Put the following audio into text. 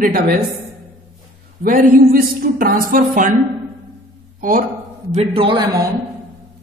Database where you wish to transfer fund or withdrawal amount.